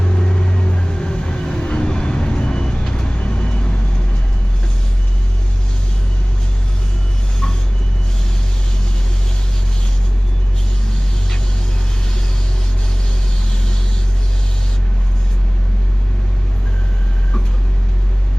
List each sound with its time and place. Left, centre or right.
0.0 s vehicle: left